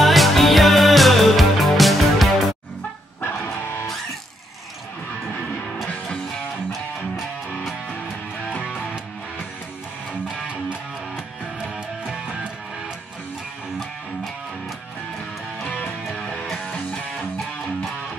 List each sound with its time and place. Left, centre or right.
0.0 s music: centre
11.1 s music: centre
16.2 s music: left